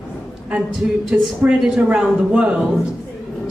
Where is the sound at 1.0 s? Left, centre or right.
Centre.